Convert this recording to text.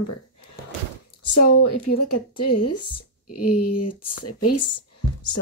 So if you look at this, it's a base.